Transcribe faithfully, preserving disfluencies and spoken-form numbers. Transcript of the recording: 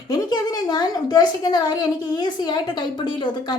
എനിക്കതിനെ ഞാൻ ഉദ്ദേശിക്കുന്ന കാര്യം എനിക്ക് ഈസി ആയിട്ട് കൈപ്പിടിയിൽ ഒതുക്കാൻ.